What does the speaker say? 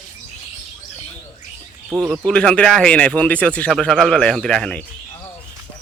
Police আনতে আহে নাই, ফোন দিছে হচ্ছে সামনে সকালবেলা, এখন আহে নাই।